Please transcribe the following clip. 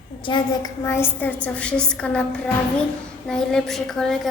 Dziadek majster, co wszystko naprawi, najlepszy kolega.